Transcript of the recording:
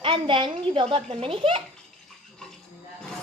And then you build up the mini kit.